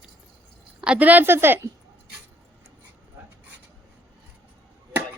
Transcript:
अद्राचच आहे.